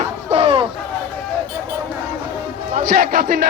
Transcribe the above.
Sheikh Hasina.